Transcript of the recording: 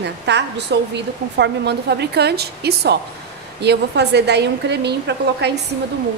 tá? Dissolvido conforme manda o fabricante e só. E eu vou fazer daí um creminho pra colocar em cima do mousse.